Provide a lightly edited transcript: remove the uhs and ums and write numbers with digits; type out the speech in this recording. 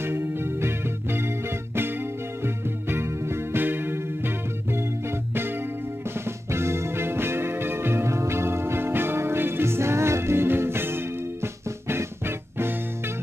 Is this happiness?